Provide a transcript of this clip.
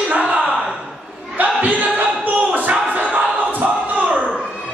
Hna lai. Kan pi le kan pu Sangfel Van Lo Chawn Tur.